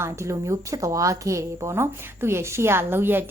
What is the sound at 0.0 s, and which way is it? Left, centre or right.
A woman's voice, right.